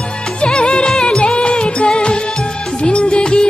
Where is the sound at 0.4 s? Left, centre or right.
Left.